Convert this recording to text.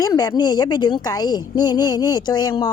ริมแบบนี้อย่าไปดึงไกล นี่ นี่ นี่ ตัวเองมอง